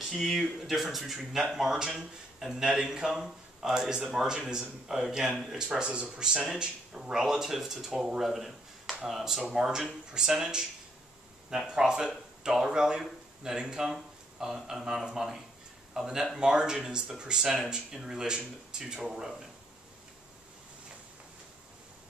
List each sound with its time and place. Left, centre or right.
0.0 s a man's voice: centre